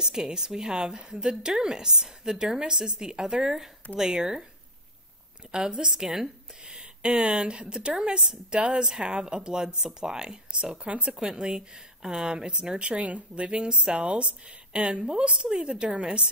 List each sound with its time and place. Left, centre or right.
0.0 s a woman's voice: right
5.8 s a woman's voice: right
6.6 s a woman's voice: right
12.7 s a woman's voice: right